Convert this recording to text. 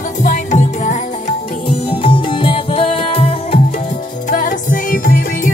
Find a guy like me, never. But I say, baby, you.